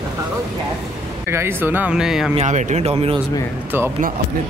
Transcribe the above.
Guys तो ना हम यहाँ बैठे हैं डोमिनोज में, तो अपने।